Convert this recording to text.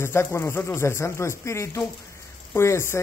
Está con nosotros el Santo Espíritu, pues.